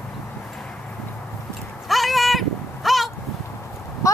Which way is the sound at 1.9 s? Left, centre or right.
Centre.